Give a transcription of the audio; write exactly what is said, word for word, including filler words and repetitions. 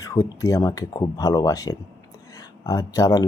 সত্যি আমাকে খুব ভালোবাসেন। আর যারা।